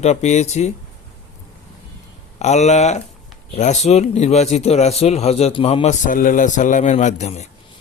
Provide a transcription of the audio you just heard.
পেয়েছি আল্লাহ রাসূল, নির্বাচিত রাসূল হযরত মুহাম্মদ সাল্লাল্লাহু সাল্লামের মাধ্যমে।